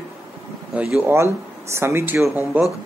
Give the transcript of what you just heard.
You all submit your homework.